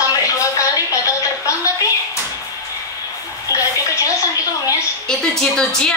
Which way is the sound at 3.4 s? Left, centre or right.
Left.